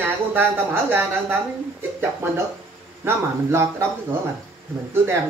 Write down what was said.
Nhà của người ta, người ta mở ra người ta mới chích chọc mình được. Nó mà mình lo cái đóng cái cửa mình thì mình cứ đem.